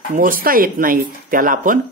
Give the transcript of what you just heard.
मोजता येत नाही, त्याला आपण.